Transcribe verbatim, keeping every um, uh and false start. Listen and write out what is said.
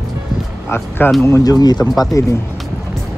Akan mengunjungi tempat ini.